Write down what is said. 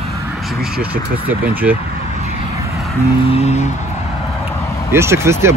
Oczywiście jeszcze kwestia będzie... Jeszcze kwestia